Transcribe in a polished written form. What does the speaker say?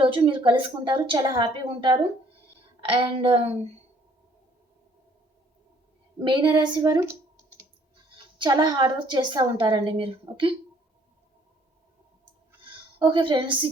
రోజు మీరు కలుసుకుంటారు, చాలా హ్యాపీగా ఉంటారు. అండ్ మీనరాశి వారు చాలా హార్డ్ వర్క్ చేస్తూ ఉంటారండి మీరు. Okay friends.